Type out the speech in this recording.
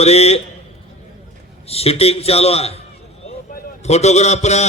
मध्ये शूटिंग चालू आहे. फोटोग्राफर.